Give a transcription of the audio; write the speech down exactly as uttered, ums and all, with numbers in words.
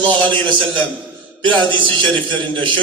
Aleyhi ve sellem bir hadisi şeriflerinde şöyle.